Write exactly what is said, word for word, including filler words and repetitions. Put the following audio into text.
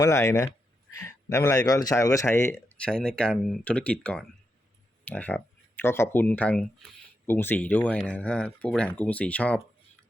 มื่อไหร่นะ นะเมื่อไหร่ก็ใช้ก็ใช้ใช้ในการธุรกิจก่อน นะครับ ก็ขอบคุณทาง กรุงศรีด้วยนะ ถ้าผู้บริหารกรุงศรีชอบ